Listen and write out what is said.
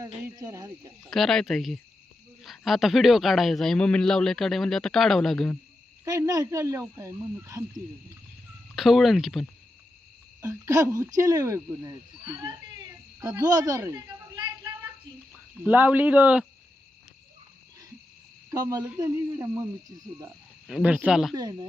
विचार हलक्याचा. करायचं आहे की आता व्हिडिओ काढायचा आहे. मम्मीने लावलंय काढाय म्हणजे आता काढावं लागन. काय नाही काढल्यावर काय मम्मी खानती का? खवळण की पण. काय उचेल वय कोणाचं तुझ्या का जो आजार आहे? लावली ग. कमाल झाली गड्या मम्मीची सुद्धा. बरं चला. नाही.